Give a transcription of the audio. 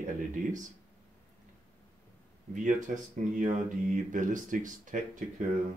LEDs. Wir testen hier die Ballistix Tactical